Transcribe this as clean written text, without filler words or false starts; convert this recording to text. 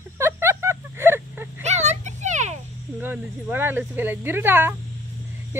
இங்க வந்துச்சு. போடா லூசு பையல, திருடா.